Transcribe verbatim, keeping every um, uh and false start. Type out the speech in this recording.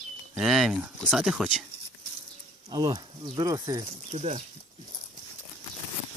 Е, він кусати хоче? Алло, здорово, Сергій, ти де?